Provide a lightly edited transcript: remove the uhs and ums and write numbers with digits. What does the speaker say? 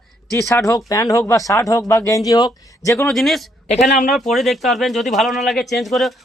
T shirt হোক, pant হোক বা শার্ট হোক বা গেঞ্জি হোক, যে কোনো জিনিস এখানে আপনারা পরে দেখতে পারবেন। যদি ভালো না লাগে চেঞ্জ করে।